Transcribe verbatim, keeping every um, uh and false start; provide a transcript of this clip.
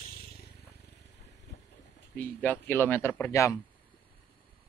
tiga kilometer per jam.